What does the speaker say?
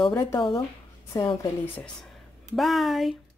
Sobre todo, sean felices. Bye.